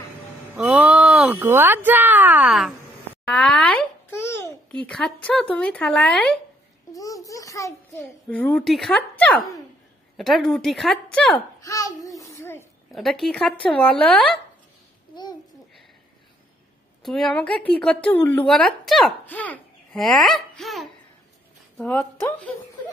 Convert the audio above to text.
ও গজা। আই কি খাচ্ছ তুমি থালায়? রুটি খাচ্ছ? এটা রুটি খাচ্ছ? ওটা কি খাচ্ছ বলো? তুমি আমাকে কি করছো, উল্লু বানাচ্ছ? হ্যাঁ, ধর তো।